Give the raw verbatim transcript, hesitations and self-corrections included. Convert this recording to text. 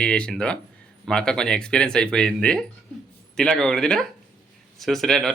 చేసిందో. మా అక్క కొంచెం ఎక్స్పీరియన్స్ అయిపోయింది. తినాక ఒకటి తిన చూస్తున్నా.